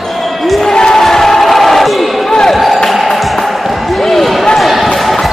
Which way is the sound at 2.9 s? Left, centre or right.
Centre.